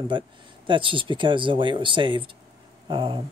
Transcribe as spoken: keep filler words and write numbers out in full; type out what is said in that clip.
But that's just because of the way it was saved. Um,